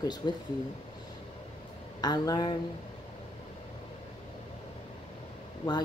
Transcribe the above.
With you. I learned while